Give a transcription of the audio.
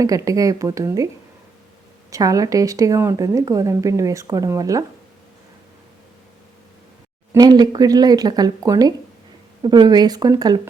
గట్టిగా అయిపోతుంది. చాలా టేస్టీగా ఉంటుంది గోధుమ పిండి వేసుకోవడం వల్ల. నేను లిక్విడ్లో ఇట్లా కలుపుకొని ఇప్పుడు వేసుకొని.